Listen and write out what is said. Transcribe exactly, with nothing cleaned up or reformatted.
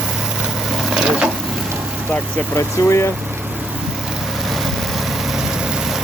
Ось так це працює.